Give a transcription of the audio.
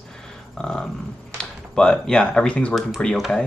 But yeah, everything's working pretty okay.